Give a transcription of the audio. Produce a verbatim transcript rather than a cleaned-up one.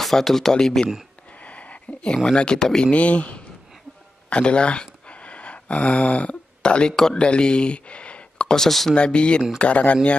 Tuhfatul Talibin, yang mana kitab ini adalah uh, ta'liqat dari Qasas Nabiyyin karangannya.